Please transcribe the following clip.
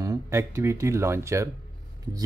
Activity launcher.